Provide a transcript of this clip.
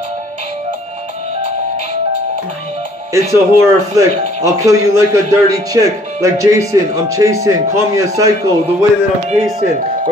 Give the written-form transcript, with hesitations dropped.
It's a horror flick. I'll kill you like a dirty chick. Like Jason, I'm chasing. Call me a psycho, the way that I'm pacing.